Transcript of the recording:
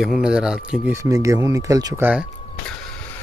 गेहूं नजर आ, क्योंकि इसमें गेहूं निकल चुका है।